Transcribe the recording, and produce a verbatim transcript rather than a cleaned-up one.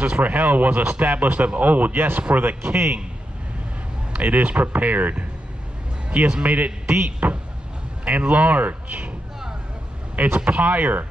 For hell was established of old. Yes, for the king it is prepared. He has made it deep and large. Its pyre.